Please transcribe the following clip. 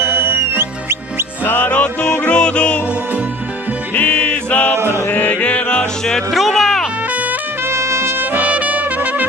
Za rodnu grudu i za brege naše. Truba!